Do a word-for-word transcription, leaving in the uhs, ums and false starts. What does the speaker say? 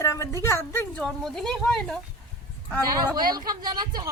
গ্রামের দিকে অর্ধেক জন্মদিনই হয় না। আর ওরকম welcome জানাচ্ছে।